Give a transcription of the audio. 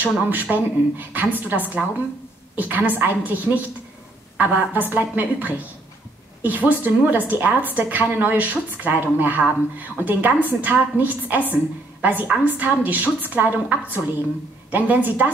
Schon um Spenden. Kannst du das glauben? Ich kann es eigentlich nicht. Aber was bleibt mir übrig? Ich wusste nur, dass die Ärzte keine neue Schutzkleidung mehr haben und den ganzen Tag nichts essen, weil sie Angst haben, die Schutzkleidung abzulegen. Denn wenn sie das